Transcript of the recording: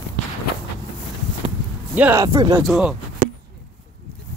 Yeah, free pencil!